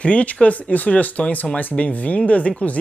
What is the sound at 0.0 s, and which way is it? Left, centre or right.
Speech, left.